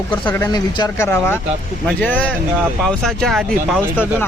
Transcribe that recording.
लवकर सगळ्यांनी विचार करावा. म्हणजे पावसाच्या आधी, पाऊस तर अजून.